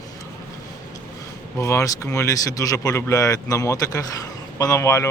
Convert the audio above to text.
В Баварському лісі дуже полюбляють на мотиках понавалювати.